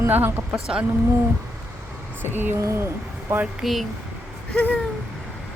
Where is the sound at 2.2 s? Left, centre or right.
Right.